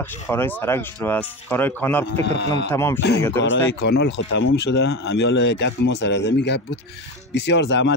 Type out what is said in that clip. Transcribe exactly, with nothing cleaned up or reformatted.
بخش کارهای سرک شروع است. کارهای کانال فکر کنم تمام شده دیگه، درسته؟ کارهای کانال خود تمام شده. امیال گپ ما سر از گپ بود. بسیار زحمت.